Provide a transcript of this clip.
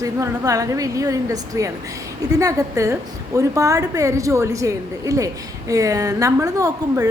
എന്ന് പറയുന്നത് വളരെ വലിയൊരു ഇൻഡസ്ട്രിയാണ്. ഇതിനകത്ത് ഒരുപാട് പേര് ജോലി ചെയ്യുന്നുണ്ട് ഇല്ലേ? നമ്മൾ നോക്കുമ്പോൾ.